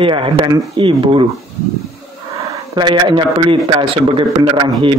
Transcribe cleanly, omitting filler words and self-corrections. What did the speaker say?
Ayah dan ibu layaknya pelita sebagai penerang hidup.